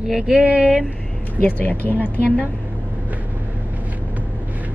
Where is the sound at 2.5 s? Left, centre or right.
Right.